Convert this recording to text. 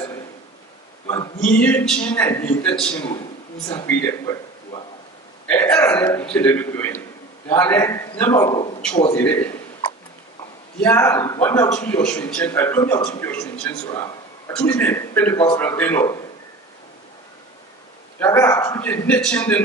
ဆိုရင် သူကညီညွတ်ခြင်းနဲ့ငြိမ်သက်ခြင်းကိုဦးစားပေးတဲ့အဖွဲ့သူကအဲ့ဒါလည်းဖြစ်တယ်လို့ပြောရင်ဒါလည်းမျက်မှောက်တော်ချော်စေတဲ့ဒီဟာဝမ်းမြောက်ခြင်းပျော်ရွှင်ခြင်းလွတ်မြောက်ခြင်းပျော်ရွှင်ခြင်းဆိုတာအထူးသဖြင့် Pentecostal အသင်းတော်ဒါကအထူးသဖြင့်နှစ်ခြင်းသင်း။